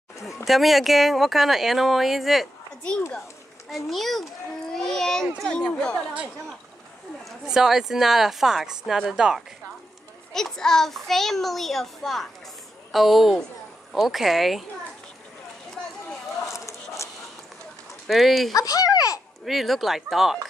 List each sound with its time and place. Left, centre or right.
0.5 s a child's voice: centre
3.7 s a child's voice: centre
7.4 s a child's voice: centre
10.3 s a child's voice: centre
16.5 s a sound: left
18.0 s a child's voice: centre
18.5 s speech: left
19.4 s a child's voice: centre